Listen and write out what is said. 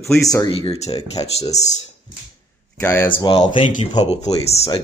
Police are eager to catch this guy as well. Thank you, Pueblo Police.